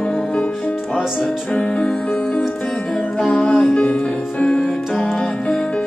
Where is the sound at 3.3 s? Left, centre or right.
Left.